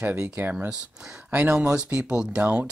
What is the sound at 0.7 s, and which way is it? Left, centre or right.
Speech, centre.